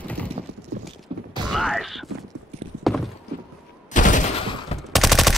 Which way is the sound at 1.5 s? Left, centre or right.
Centre.